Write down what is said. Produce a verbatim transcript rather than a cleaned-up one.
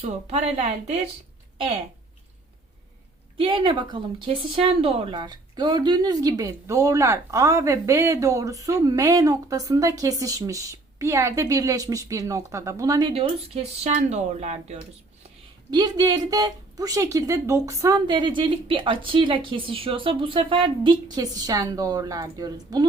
Paraleldir E. Diğerine bakalım. Kesişen doğrular. Gördüğünüz gibi doğrular A ve B doğrusu M noktasında kesişmiş. Bir yerde birleşmiş bir noktada. Buna ne diyoruz? Kesişen doğrular diyoruz. Bir diğeri de bu şekilde doksan derecelik bir açıyla kesişiyorsa bu sefer dik kesişen doğrular diyoruz. Bunu